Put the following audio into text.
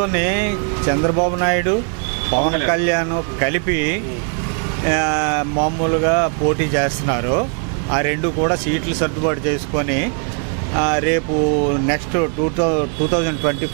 చంద్రబాబు నాయుడు, పవన్ కళ్యాణ్ కలిపి మామూలుగా పోటీ చేస్తున్నారు. ఆ రెండు కూడా సీట్లు సర్దుబాటు చేసుకొని రేపు నెక్స్ట్ 2024.